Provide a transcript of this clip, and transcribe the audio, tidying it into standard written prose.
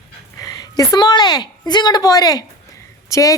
ഇസ്മോളെ, ഇജ്ജ് ഇങ്ങോട്ട് പോരെ.